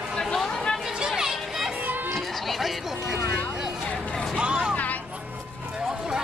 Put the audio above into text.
Did you make this? Yes, we did.